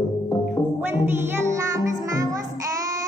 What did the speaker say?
When the alarm is my was.